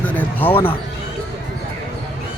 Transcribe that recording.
అనే భావన.